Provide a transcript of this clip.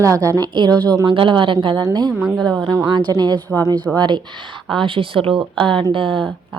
లాగానే ఈరోజు మంగళవారం కదండి, మంగళవారం ఆంజనేయ స్వామి వారి ఆశీస్సులు అండ్.